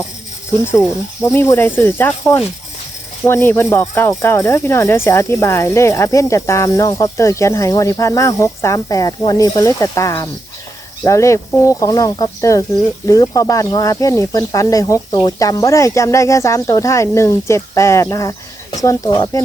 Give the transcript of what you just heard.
00บ่มีผู้ใดซื้อจักคน งวดนี้เพิ่นบอก99เด้อพี่น้องเด้อเสียอธิบายเลขอาเพ่นจะตามน้องคอปเตอร์เขียนให้งวดที่ผ่านมา638งวดนี้เพิ่นเลยจะตาม แล้วเลขปูของน้องคอปเตอร์คือ หรือพ่อบ้านของอาเพ่นนี่เพิ่นฝันได้6ตัวจำบ่ได้จำได้แค่3ตัวท้าย178นะคะ ส่วนตัวอาเพ่น